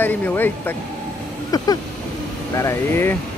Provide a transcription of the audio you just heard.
Mil, eita. Pera aí.